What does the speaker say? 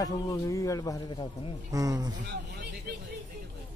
ସବୁ ଏଇଆଡ଼େ ବାହାରେ ଦେଖାଯାଉଛି। ହୁଁ।